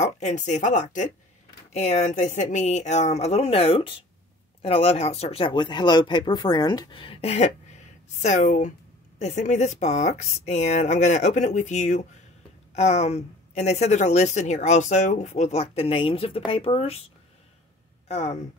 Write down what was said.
And see if I liked it. And they sent me a little note. And I love how it starts out with, "Hello, paper friend." So they sent me this box, and I'm going to open it with you. And they said there's a list in here also with like the names of the papers.